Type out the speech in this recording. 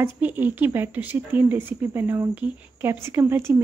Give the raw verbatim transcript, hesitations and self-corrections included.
आज मैं एक ही बैटर से तीन रेसिपी बनाऊंगी। कैप्सिकम भजी।